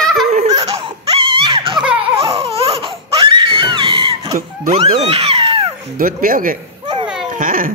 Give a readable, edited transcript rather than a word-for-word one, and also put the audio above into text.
दूध दूध दूध पियोगे? हाँ।